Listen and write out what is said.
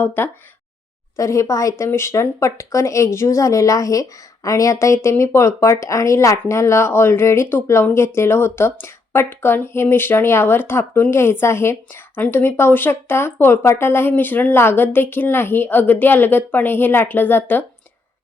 होता. तर हे पहा, इथं मिश्रण पटकन एकजीव झालेलं आहे. आणि आता इथे मी पोळपाट आणि लाटण्याला ऑलरेडी तूप लावून घेतलेलं होतं. पटकन हे मिश्रण यावर थापटून घ्यायचं आहे. आणि तुम्ही पाहू शकता, पोळपाटाला हे मिश्रण लागत देखील नाही, अगदी अलगदपणे हे लाटलं जातं.